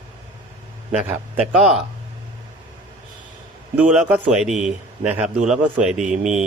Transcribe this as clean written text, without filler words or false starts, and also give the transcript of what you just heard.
นะครับ แต่ก็ ดูแล้วก็สวยดีนะครับ ดูแล้วก็สวยดีมี